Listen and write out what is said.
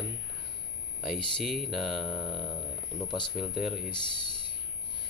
IC na low pass filter is.